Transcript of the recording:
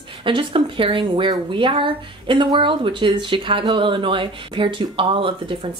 And just comparing where we are in the world, which is Chicago, Illinois, compared to all of the different